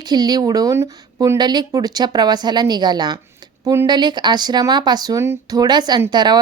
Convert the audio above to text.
खिल्ली उडवून पुंडलिक पुढच्या प्रवासाला निघाला. पुंडलिक आश्रमापासून थोड्याच अंतरावर.